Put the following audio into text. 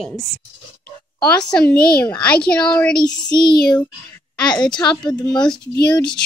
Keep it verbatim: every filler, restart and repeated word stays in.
Awesome name. I can already see you at the top of the most viewed.